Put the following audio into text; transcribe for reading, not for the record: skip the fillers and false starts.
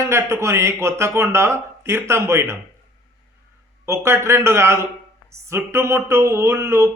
కట్టుకొని కొత్తకొండ తీర్థం పోయినాం. ఒకటి రెండు కాదు, చుట్టుముట్టు ఊళ్ళు.